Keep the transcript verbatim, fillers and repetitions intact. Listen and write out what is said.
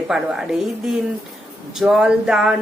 পারো। আর এই দিন জল দান।